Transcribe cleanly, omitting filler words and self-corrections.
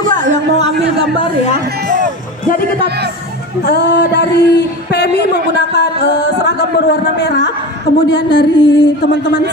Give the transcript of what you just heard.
Juga yang mau ambil gambar ya. Jadi kita dari PMI menggunakan seragam berwarna merah, kemudian dari teman-teman.